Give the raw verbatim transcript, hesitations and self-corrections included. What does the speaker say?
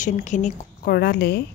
খিনি কৰালে।